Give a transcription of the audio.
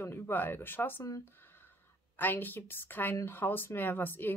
Und überall geschossen. Eigentlich gibt es kein Haus mehr, was